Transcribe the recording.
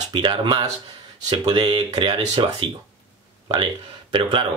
Aspirar más, se puede crear ese vacío, ¿vale? Pero claro,